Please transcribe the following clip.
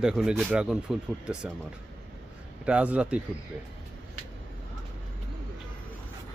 দেখুন, এই যে ড্রাগন ফুল ফুটতেছে আমার, এটা আজ রাতেই ফুটবে।